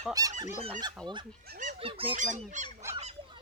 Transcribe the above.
ก็อยู่บนหลังเขา คือเพชรวันน่ะ